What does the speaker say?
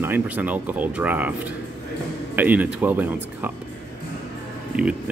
9% alcohol draft in a 12-ounce cup. You would